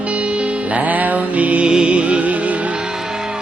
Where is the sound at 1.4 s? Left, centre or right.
Right.